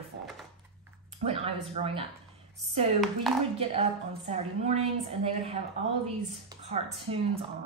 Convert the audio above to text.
When I was growing up. So we would get up on Saturday mornings and they would have all of these cartoons on.